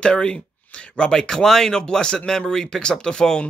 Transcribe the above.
Rabbi Klein of blessed memory picks up the phone.